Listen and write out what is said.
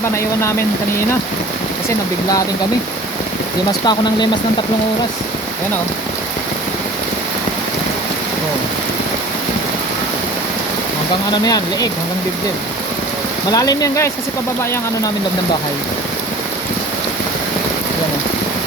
Naiwan namin kanina kasi nabigla din kami. Limas pa ako ng limas ng 3 oras. Ayan o. Oh. Hanggang ano na yan, leeg, hanggang dibdib. Malalim yan guys kasi pababa yung ano namin loob ng bahay. Ayan o.